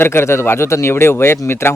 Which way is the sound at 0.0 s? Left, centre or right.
Left.